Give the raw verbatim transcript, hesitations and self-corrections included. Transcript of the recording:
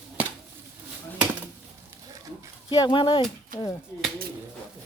เคลียร์ออกมาเลย เออ